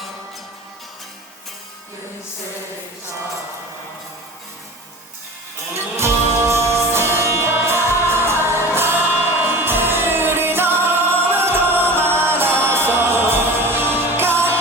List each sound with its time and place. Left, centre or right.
5.7 s music: right